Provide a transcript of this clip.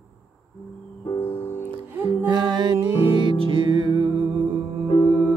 And I need you.